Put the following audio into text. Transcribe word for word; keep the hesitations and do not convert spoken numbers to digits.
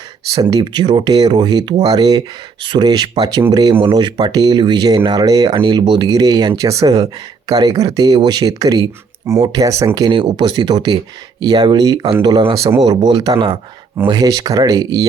संदीप चिरोटे, रोहित वारे, सुरेश पाचिंब्रे, मनोज पाटील, विजय नारळे, अनिल बोदगिरे यांच्यासह कार्यकर्ते व शेतकरी मोठ्या संख्येने उपस्थित होते. यावेळी आंदोलनासमोर बोलताना महेश खराडे.